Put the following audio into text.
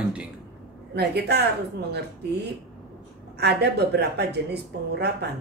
Nah, kita harus mengerti ada beberapa jenis pengurapan.